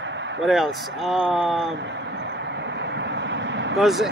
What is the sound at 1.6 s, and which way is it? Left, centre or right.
Vehicle, right.